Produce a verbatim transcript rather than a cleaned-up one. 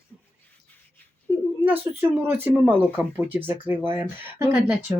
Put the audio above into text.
У нас у цьому році ми мало компотів закриваємо. Так а для чого?